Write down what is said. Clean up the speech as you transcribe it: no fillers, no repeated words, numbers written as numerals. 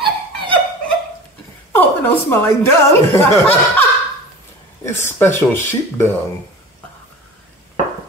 I hope it don't smell like dung. It's special sheep dung.